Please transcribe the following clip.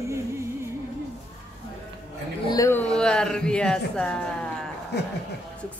Luar biasa.